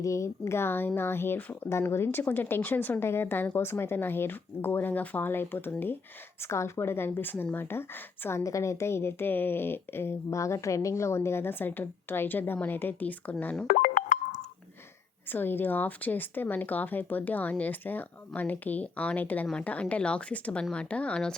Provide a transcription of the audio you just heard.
ఇది ఇంకా నా హెయిర్ దాని గురించి కొంచెం టెన్షన్స్ ఉంటాయి కదా, దానికోసం అయితే నా హెయిర్ ఘోరంగా ఫాల్ అయిపోతుంది, స్కాల్ఫ్ కూడా కనిపిస్తుంది అనమాట. సో అందుకని అయితే ఇదైతే బాగా ట్రెండింగ్లో ఉంది కదా, సరే ట్రై చేద్దామని అయితే తీసుకున్నాను. సో ఇది ఆఫ్ చేస్తే మనకి ఆఫ్ అయిపోద్ది, ఆన్ చేస్తే మనకి ఆన్ అవుతుంది అనమాట. అంటే లాక్ సిస్టమ్ అనమాట. అనవసరం.